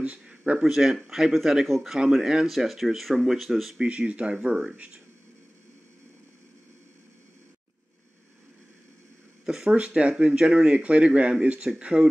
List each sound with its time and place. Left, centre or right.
0.0 s a sound: right
0.3 s speech: centre
2.4 s speech: centre
3.8 s speech: right
4.7 s speech: right
9.5 s speech: centre
9.8 s speech: right